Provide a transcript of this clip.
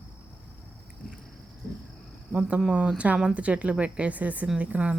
మొత్తము చామంతి చెట్లు పెట్టేసేసింది.